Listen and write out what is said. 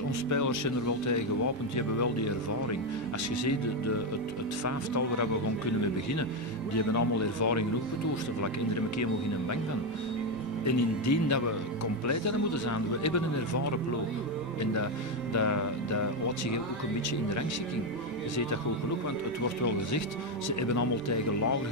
Onze spelers zijn er wel tegen gewapend, die hebben wel die ervaring. Als je ziet het vijftal waar we gewoon kunnen mee beginnen, die hebben allemaal ervaring genoeg op het hoogste vlak en daar heb ik helemaal geen bang van. En indien dat we compleet hadden moeten zijn, we hebben een ervaren ploeg. En dat uit zich ook een beetje in de rangschikking. Je ziet dat goed genoeg, want het wordt wel gezegd, ze hebben allemaal tegen lager.